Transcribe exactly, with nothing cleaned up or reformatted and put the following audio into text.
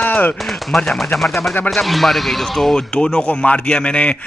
मर जा मर जा मर जा मर जा मर जा, मर गई दोस्तों, दोनों को मार दिया मैंने।